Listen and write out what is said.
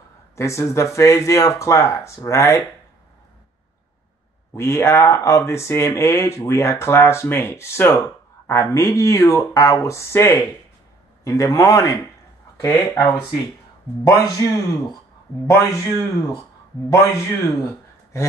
This is the first day of class, right? We are of the same age. We are classmates. So I meet you, I will say in the morning, okay, I will say bonjour, bonjour, bonjour.